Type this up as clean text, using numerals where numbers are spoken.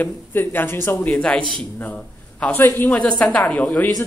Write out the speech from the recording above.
这两群生物连在一起呢？好，所以因为这三大理由，尤其是。